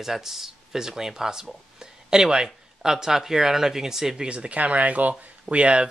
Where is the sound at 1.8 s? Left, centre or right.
Centre.